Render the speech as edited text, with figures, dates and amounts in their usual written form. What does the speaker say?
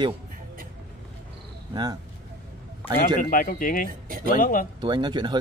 Đó. Anh nói chuyện, trình bày câu chuyện đi. Tụi anh nói chuyện hơi.